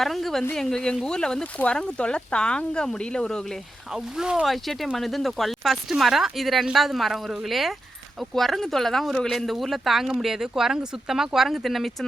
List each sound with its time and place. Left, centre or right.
0.0 s speech: centre
4.2 s speech: centre
4.4 s speech: centre